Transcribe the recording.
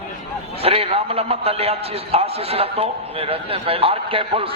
శ్రీ రాములమ్మ తల్లి ఆశీస్సులతో RK bulls.